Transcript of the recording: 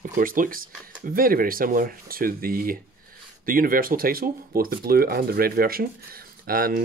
Of course, looks very, very similar to the Universal Taisou, both the blue and the red version. And